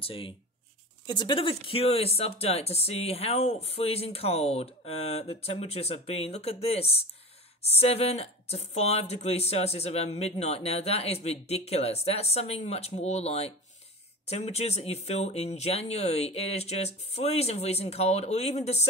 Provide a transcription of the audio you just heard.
It's a bit of a curious update to see how freezing cold the temperatures have been. Look at this. 7 to 5 degrees Celsius around midnight. Now that is ridiculous. That's something much more like temperatures that you feel in January. It is just freezing, freezing cold, or even December.